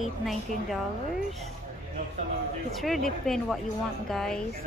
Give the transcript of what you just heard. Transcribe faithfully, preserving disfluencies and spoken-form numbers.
Eight nineteen dollars. It's really depend what you want, guys.